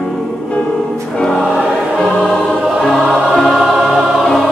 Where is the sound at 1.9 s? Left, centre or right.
Centre.